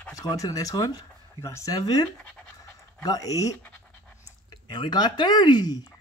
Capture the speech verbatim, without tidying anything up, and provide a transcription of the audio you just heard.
Let's go on to the next one. We got seven, we got eight, and we got thirty.